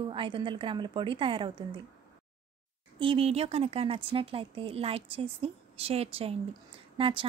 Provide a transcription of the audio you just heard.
500 గ్రాముల పొడి తయారవుతుంది. ఈ వీడియో కనుక నచ్చినట్లయితే లైక్ చేసి షేర్ చేయండి. నా